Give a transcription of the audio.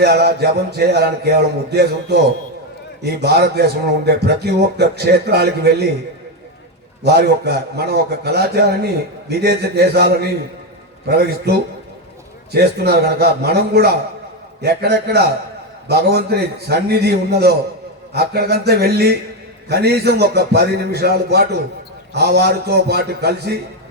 చేయాలా, జపం చేయాలని కేవలం ఉద్దేశంతో ఈ భారతదేశంలో ఉండే ప్రతి ఒక్క క్షేత్రాలకి వెళ్ళి వారి యొక్క మన యొక్క కళాచారాన్ని విదేశ దేశాలని ప్రవహిస్తూ చేస్తున్నారు కనుక మనం కూడా ఎక్కడెక్కడ భగవంతుని సన్నిధి ఉన్నదో అక్కడికంతా వెళ్ళి కనీసం ఒక 10 నిమిషాల పాటు ఆ వారితో పాటు కలిసి.